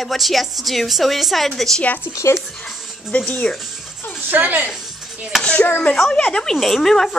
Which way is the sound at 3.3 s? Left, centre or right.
Left.